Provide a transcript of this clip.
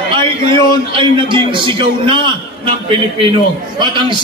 Ay ngayon ay naging sigaw na ng Pilipino. At ang